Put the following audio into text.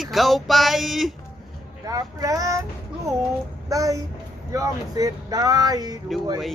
เข้าไป ดับแรงลูกใดย่อมเสร็จได้ด้วย